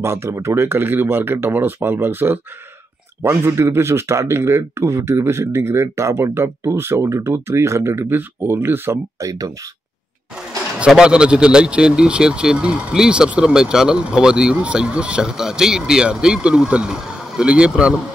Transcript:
మాత్రమే. Today Kalikiri market tomato small boxes 150 rupees starting rate, 250 rupees ending rate, top and top 270 to 300 rupees only some items. సమాచారం నచ్చితే like చేయండి, share చేయండి. Please subscribe my channel. భవదీయుడు Syed షహతా. జై ఎన్టీఆర్, జై తెలుగు తల్లి, తెలుగే ప్రాణం.